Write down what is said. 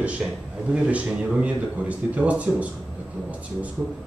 Rešenje. Najbolje rešenje vam je da koristite osciloskop. Dakle, osciloskop.